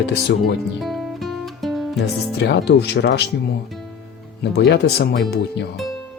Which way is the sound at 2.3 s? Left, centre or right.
Left.